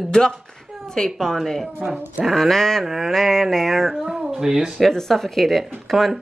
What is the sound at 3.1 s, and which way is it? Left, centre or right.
Speech, centre.